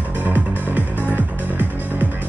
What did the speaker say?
(no speech)